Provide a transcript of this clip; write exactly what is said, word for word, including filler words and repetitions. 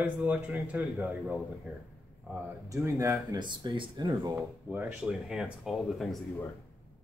Is the electronegativity value relevant here? Uh, doing that in a spaced interval will actually enhance all the things that you learn.